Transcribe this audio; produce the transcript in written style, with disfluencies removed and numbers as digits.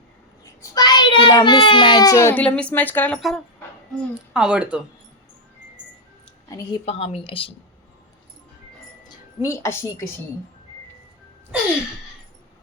तिला मिसमॅच करायला फार आवडतं. आणि हे पहा, मी अशी कशी.